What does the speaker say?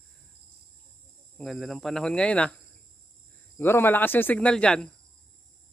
Ang ganda ng panahon ngayon ah. Siguro malakas yung signal dyan.